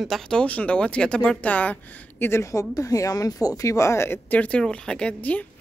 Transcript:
من تحت اهو، عشان دوت يعتبر بتاع عيد الحب، يعني من فوق فيه بقى الترتر والحاجات دي.